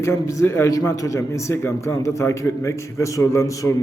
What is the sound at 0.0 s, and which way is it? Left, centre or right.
A man's voice, centre.